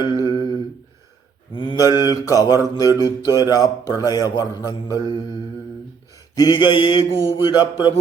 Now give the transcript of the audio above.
നിങ്ങൾ കവർന്നെടുത്തൊരാ പ്രണയവർണ്ണങ്ങൾ തിരികെയേകൂവിട പ്രഭു.